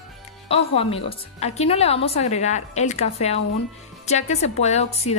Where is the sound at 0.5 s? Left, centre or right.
Centre.